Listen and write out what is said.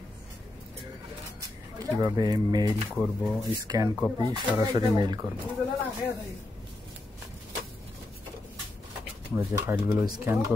কিভাবে মেইল করব, scan copy সরাসরি মেইল করব। আমরা যে ফাইলগুলো স্ক্যান করব।